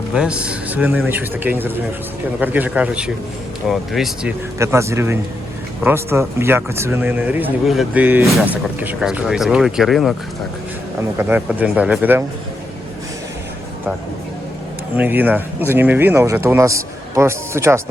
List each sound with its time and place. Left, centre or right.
0.1 s speech: centre
11.2 s speech: centre
14.9 s speech: centre